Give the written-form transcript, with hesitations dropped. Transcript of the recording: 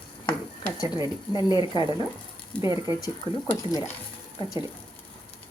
ఇది పచ్చడి రెడీ. నల్లేరు కాడలు, బీరకాయ చిక్కులు, కొత్తిమీర పచ్చడి.